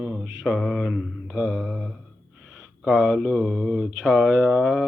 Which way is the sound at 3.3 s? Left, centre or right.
Centre.